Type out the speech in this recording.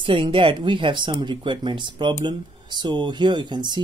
Saying that we have some requirements problem. So here you can see.